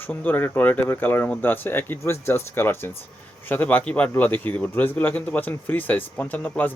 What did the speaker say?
সুন্দর একটা টয়লেট টাইপের কালারের মধ্যে আছে, একই dress, just colour change. সাথে বাকি পার্টগুলো দেখিয়ে দিব। ড্রেসগুলো কিন্তু পাচ্ছেন free size, 55 plus.